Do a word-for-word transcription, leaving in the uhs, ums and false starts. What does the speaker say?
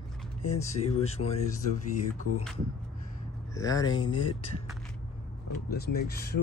And see which one is the vehicle. That ain't it. Oh, let's make sure.